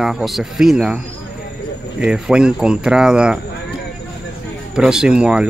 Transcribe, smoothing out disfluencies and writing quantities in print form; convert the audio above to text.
Josefina fue encontrada próximo al